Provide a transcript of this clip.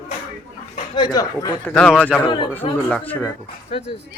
দেখো, ওপর থেকে দাঁড়া, ওরা যাবে। কত সুন্দর লাগছে দেখো।